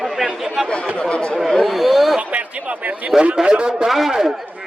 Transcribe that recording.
80 ครับ ออก 80 ออก 80 เบิ่งไปเบิ่งไป